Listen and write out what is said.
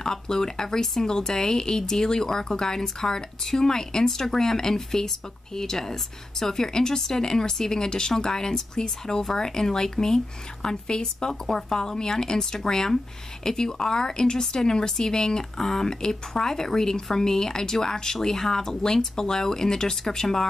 Upload every single day a daily oracle guidance card to my Instagram and Facebook pages. So if you're interested in receiving additional guidance, please head over and like me on Facebook or follow me on Instagram. If you are interested in receiving a private reading from me, I do actually have linked below in the description bar.